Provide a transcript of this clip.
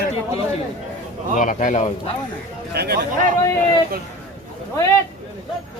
बोला, काय लावायचं?